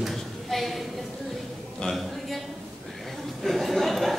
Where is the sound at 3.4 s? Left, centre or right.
Centre.